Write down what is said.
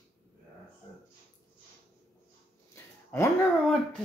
I wonder what.